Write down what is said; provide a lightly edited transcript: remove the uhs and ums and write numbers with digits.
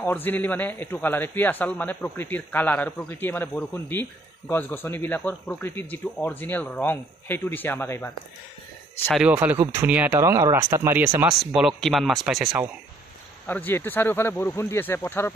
Originally মানে এইটো colour, এইটোৱে আচল মানে প্ৰকৃতিৰ কালাৰ। আৰু প্ৰকৃতিয়ে মানে বৰষুণ দি গছ গছনিবিলাকৰ প্ৰকৃতিৰ যিটো অৰিজিনেল ৰং সেইটো দিছে আমাক এইবাৰ। চাৰিওফালে খুব ধুনীয়া এটা ৰং। আৰু ৰাস্তাত মাৰি আছে মাছ, বলক কিমান মাছ পাইছে চাওঁ। আৰু যিহেতু চাৰিওফালে বৰষুণ দি আছে, পথাৰৰ।